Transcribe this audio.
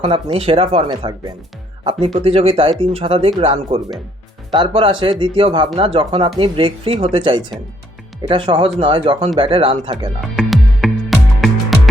আপনি সেরা ফর্মে থাকবেন। আপনি প্রতিযোগিতায় 3 শতাধিক রান করবেন। তারপর আসে দ্বিতীয় ভাবনা, যখন আপনি ব্রেক ফ্রি হতে চাইছেন। এটা সহজ নয় যখন ব্যাটে রান থাকে না।